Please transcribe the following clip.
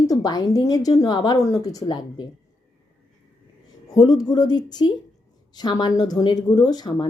কিন্তু বাইন্ডিংয়ের জন্য আবার অন্য কিছু লাগবে। হলুদ গুঁড়ো দিচ্ছি, সামান্য ধনের গুঁড়ো, সামান্য।